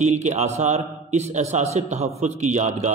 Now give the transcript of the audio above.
के आसार इस एहसास तहफ़्फ़ुज़ की यादगार।